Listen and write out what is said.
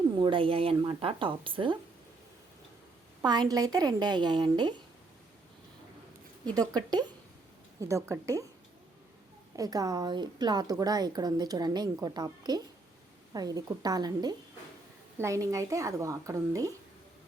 3 అయ్యాయి అన్నమాట టాప్స్. పాయింట్లు అయితే 2 అయ్యాయండి. ఇదొకటి, ఇదొకటి. ఇక క్లాత్ కూడా ఇక్కడ ఉంది చూడండి ఇంకో టాప్కి. ఇది కుట్టాలండి. లైనింగ్ అయితే అదిగో అక్కడ ఉంది.